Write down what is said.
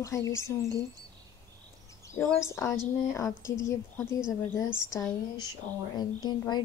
खैरियत से होंगे। व्यूअर्स, आज मैं आपके लिए बहुत ही ज़बरदस्त, स्टाइलिश और एलिगेंट वाइट।